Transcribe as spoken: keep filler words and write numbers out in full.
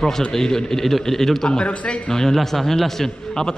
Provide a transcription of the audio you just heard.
Rock Street, idugtong mo. Upper Rock Street? No, yung last ah, yung last yun. Apat.